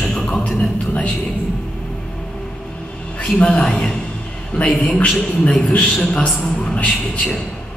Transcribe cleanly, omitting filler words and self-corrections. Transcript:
Kontynentu na Ziemi. Himalaje, największe i najwyższe pasmo gór na świecie.